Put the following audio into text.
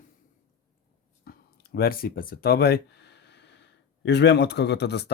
W wersji PC-owej. Już wiem, od kogo to dostałem.